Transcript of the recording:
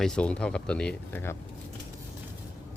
ไม่สูงเท่ากับตัวนี้นะครับ